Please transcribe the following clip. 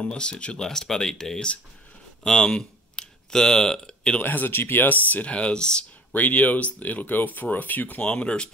It should last about 8 days. It has a GPS. It has radios. It'll go for a few kilometers.